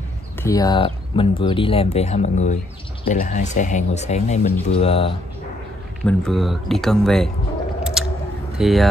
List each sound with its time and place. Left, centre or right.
0.4 s speech: centre
6.0 s speech: centre
7.8 s chewing: centre
8.5 s speech: centre